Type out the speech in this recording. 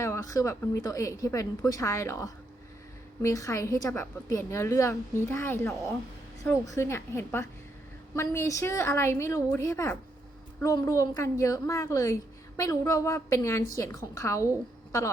วะคือแบบมันมีตัวเอกที่เป็นผู้ชายเหรอ มีใครที่จะแบบเปลี่ยนเนื้อเรื่องนี้ได้เหรอ สรุปคือเนี่ยเห็นปะ มันมีชื่ออะไรไม่รู้ที่แบบ รวมๆกันเยอะมากเลย ไม่รู้ด้วยว่าเป็นงานเขียนของเขาตลอด